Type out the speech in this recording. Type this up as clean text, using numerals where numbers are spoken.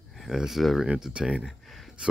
That's very entertaining.